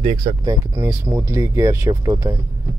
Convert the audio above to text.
देख सकते हैं कितनी smoothly gear shift होते हैं।